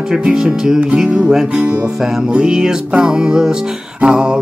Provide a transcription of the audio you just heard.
Contribution to you and your family is boundless. Our